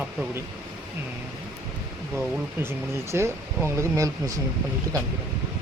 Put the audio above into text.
அப்புறக்குடி இப்போ உள் ஃபினிஷிங் முடிஞ்சிச்சு. உங்களுக்கு மேல் ஃபினிஷிங் பண்ணிவிட்டு காமிக்கிறேன்.